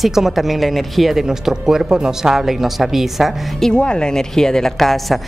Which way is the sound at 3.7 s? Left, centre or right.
Left.